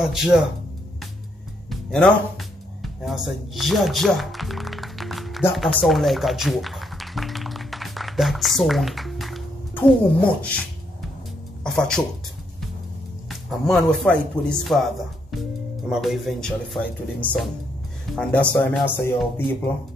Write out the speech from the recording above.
Jah. You know? And I said, Jah Jah. That not sound like a joke. That sound too much of a truth. A man will fight with his father, he might go eventually fight with his son. And that's why I say, yo, people,